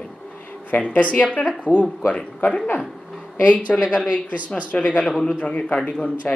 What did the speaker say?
Fantasy আপনারা খুব করেন, করেন না? এই চলে গেল, এই ক্রিসমাস চলে গেল, হলুদ রঙের কার্ডিগন চাই।